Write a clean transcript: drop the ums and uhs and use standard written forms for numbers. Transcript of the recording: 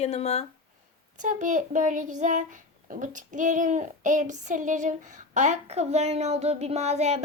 Yanıma. Tabii böyle güzel butiklerin, elbiselerin, ayakkabıların olduğu bir mağazaya.